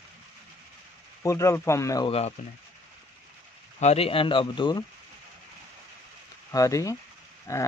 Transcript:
Plural form में होगा अपने। Hari and Abdul, Hari.